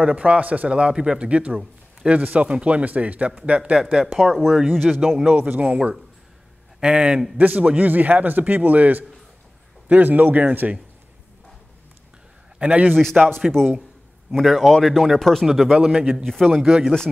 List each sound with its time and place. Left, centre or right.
0.0 s a man's voice: right
4.0 s speech: centre
5.0 s a man's voice: centre
5.3 s a man's voice: right
5.6 s a man's voice: right
7.3 s a man's voice: right
12.5 s a man's voice: right
14.3 s speech: centre
15.7 s a man's voice: centre
16.3 s speech: centre
16.6 s a man's voice: centre